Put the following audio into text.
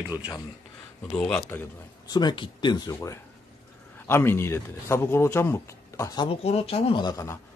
ルドちゃんの動画あったけどね、爪切ってんすよ、これ。網に入れてね、サブコロちゃんも、あ、サブコロちゃんはまだかな。